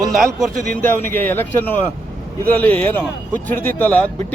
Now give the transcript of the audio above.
ಒಂದು 4 ವರ್ಷದ ಹಿಂದೆ ಅವನಿಗೆ ಎಲೆಕ್ಷನ್ ಇದರಲ್ಲಿ ಏನು ಹುಚ್ಚು ಹಿಡ್ದಿತ್ತಲ್ಲ, ಅದು ಬಿಟ್ಟು.